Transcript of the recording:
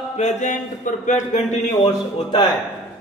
Present perfect continuous होता है।